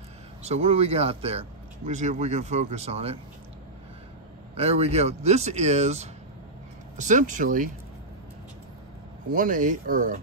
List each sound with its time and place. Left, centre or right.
0.4 s speech: right
4.6 s speech: right
9.3 s speech: right